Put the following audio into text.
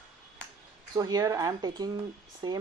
So here I am taking same